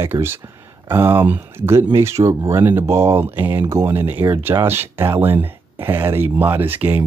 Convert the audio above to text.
Good mixture of running the ball and going in the air. Josh Allen had a modest game.